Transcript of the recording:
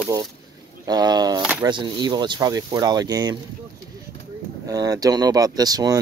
Resident Evil, it's probably a $4 game. Don't know about this one.